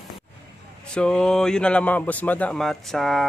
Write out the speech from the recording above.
So yun na lang mga boss madam, at sa